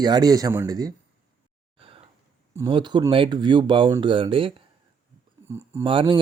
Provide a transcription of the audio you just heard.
Add చేసామండి. ఇది Mothkur night view బాగుంటుంది కదండి. మార్నింగ్.